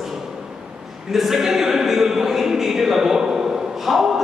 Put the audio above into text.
In the second unit, we will go in detail about how